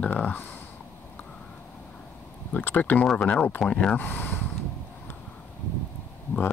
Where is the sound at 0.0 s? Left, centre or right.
Left.